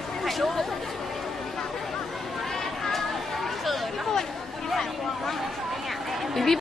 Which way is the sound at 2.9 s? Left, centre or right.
Centre.